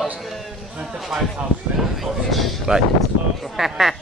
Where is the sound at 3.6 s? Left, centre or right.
Centre.